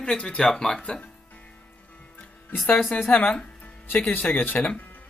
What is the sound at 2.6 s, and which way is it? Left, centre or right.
Speech, left.